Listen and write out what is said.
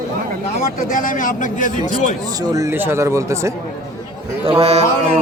আমারটা দেন, আমি আপনাকে দিয়ে দিচ্ছি। 40,000 বলতেছে, তবে।